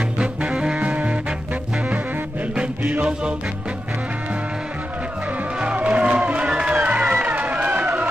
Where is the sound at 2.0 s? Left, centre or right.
Right.